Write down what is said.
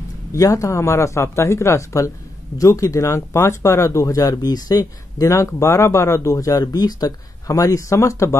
यह था हमारा साप्ताहिक राशिफल, जो कि दिनांक 5/12/2020 से दिनांक 12/12/2020 तक हमारी समस्त।